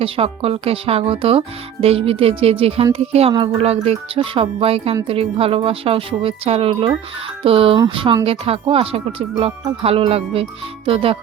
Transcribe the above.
সকলকে স্বাগত। দেশ বিদেশ যে যেখান থেকে আমার ব্লগ দেখছো সবাইকে আন্তরিক ভালোবাসা ও শুভেচ্ছা রইল। তো সঙ্গে থাকো, আশা করছি ব্লগটা ভালো লাগবে। তো দেখো।